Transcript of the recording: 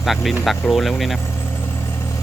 ตักดินตักโคลนอะไรพวกนี้นะ